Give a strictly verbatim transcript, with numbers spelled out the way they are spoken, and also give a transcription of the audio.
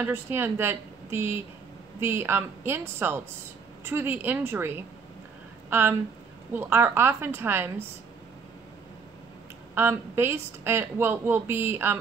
Understand that the the um, insults to the injury um, will are oftentimes um, based uh, will will be um,